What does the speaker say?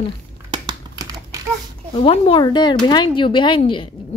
One more there, behind you, behind you.